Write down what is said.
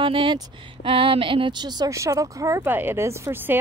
On it, and it's just our shuttle car, but it is for sale.